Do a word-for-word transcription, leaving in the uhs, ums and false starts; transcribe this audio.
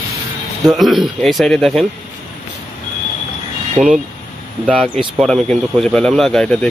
তো এই সাইডে দেখেন কোনো দাগ স্পট আমি কিন্তু খুঁজে পেলাম না। গাড়িটা।